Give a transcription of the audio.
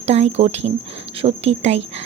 কঠিন, সত্যি তাই।